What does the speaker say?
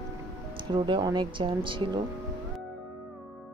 রোডে অনেক জ্যাম ছিল।